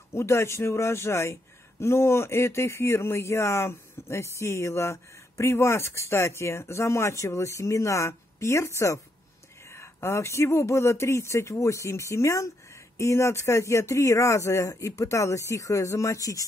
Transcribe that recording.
Удачный урожай. Но этой фирмы я сеяла. При вас, кстати, замачивала семена перцев. Всего было 38 семян. И, надо сказать, я 3 раза и пыталась их замочить.